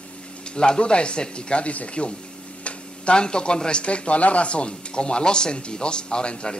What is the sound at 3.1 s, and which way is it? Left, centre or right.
Speech, left.